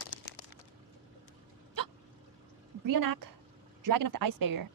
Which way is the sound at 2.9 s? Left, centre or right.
Right.